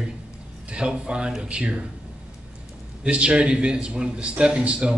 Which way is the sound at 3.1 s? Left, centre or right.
Centre.